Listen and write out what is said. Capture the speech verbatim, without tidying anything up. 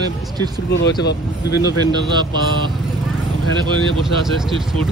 Street ফুডগুলো রয়েছে বা বিভিন্ন ভেন্ডাররা বা ভ্যানে করে নিয়ে বসে আছে স্ট্রিট ফুড।